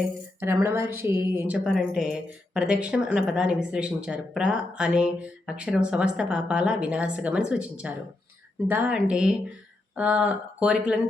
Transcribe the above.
రమణ మహర్షి ఏం చెప్పారంటే ప్రదక్షిణం అన్న పదాన్ని విశ్లేషించారు. ప్ర అనే అక్షరం సమస్త పాపాల వినాశకమని సూచించారు. ద అంటే కోరికలను.